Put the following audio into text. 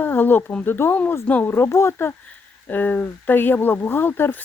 Галопом додому, знову робота. Та я була бухгалтер.